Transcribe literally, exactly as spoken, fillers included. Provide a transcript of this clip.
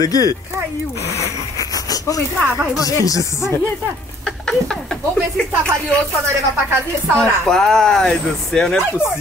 Aqui? Caiu. Vamos entrar? Vai, vai, entra. Vai, entra. Entra. Vamos ver se está valioso pra nós levar pra casa e restaurar. Rapaz do céu, não é possível.